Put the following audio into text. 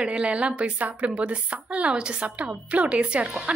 கடையில எல்லாம் போய் சாப்பிடும்போது சால்னா வச்சு சாப்பிட்டா அவ்வளோ டேஸ்டியாக இருக்கும்.